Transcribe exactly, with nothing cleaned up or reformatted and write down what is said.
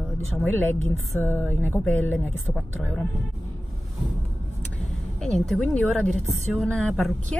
Diciamo il leggings in ecopelle mi ha chiesto quattro euro. E niente, quindi ora direzione parrucchiere.